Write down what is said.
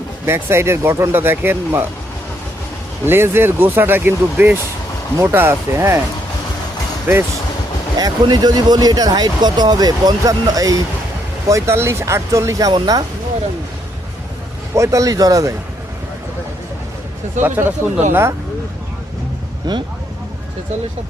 Back সাইডের গঠনটা দেখেন, লেজের গোছাটা কিন্তু বেশ মোটা আছে। হ্যাঁ, বেশ। এখনই যদি বলি এটার হাইট কত হবে, 55, এই 45 48 এমন না? 45 ধরা যায়। বাচ্চাটা সুন্দর না? হুম। 46।